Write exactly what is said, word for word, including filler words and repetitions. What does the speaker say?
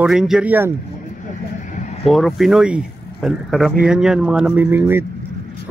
Ranger yan. Puro Pinoy. Karamihan yan mga namimingwit.